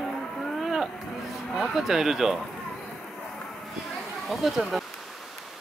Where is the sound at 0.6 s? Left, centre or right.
Centre.